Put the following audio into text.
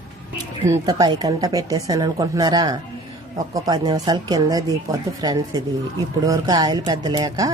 ఇంత పైకంటా పెట్టేశాను అనుకుంటున్నారా? ఒక్క 10 నిమిషాలు కింద దిగిపోద్ది ఫ్రెండ్స్. ఇది ఇప్పుడు వరకు ఆయిల్ పెద్ద లేక.